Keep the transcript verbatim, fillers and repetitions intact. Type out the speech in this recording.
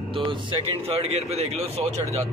तो second third gear पे देख लो सौ चढ़ जाता।